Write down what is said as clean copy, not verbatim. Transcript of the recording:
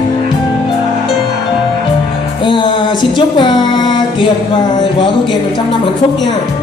Xin chúc Kiệt và vợ của Kiệt 100 năm hạnh phúc nha.